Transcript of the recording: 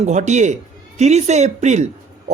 ঘটিয়ে 30শে এপ্রিল।